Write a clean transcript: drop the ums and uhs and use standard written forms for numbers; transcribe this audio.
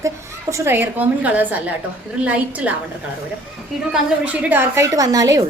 കുറച്ച് rare common colours അല്ല കേട്ടോ. ഇതൊരു light lavender colour വരും. വീഡിയോ കാണുന്ന ഒരു ഷെയ്ഡ് ഡാർക്കായിട്ട് വന്നാലേ ഉള്ളൂ.